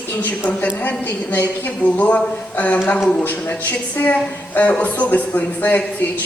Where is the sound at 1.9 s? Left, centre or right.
Left.